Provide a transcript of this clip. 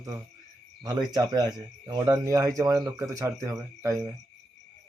তো ভালোই চাপে আছে, অর্ডার নেওয়া হয়েছে মানে লোককে তো ছাড়তে হবে টাইমে।